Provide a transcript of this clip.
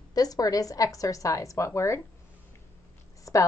This word is exercise. What word? Spell.